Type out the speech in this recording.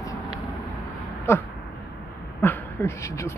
She just